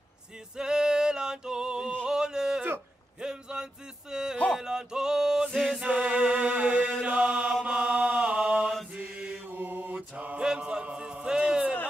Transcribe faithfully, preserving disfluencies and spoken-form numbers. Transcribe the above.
Sisela ntoni eMzantsi, sisela ntoni? Sisela amanzi uthando. eMzantsi sisela.